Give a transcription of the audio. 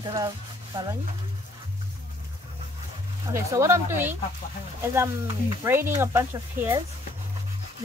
Okay, so what I'm doing is I'm braiding a bunch of hairs.